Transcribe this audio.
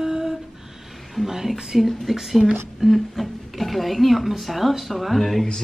Maar ik lijk niet op mezelf zo, hè? Nee, je